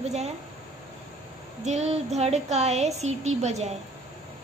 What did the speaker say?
बजाया, दिल धड़काए सीटी बजाए।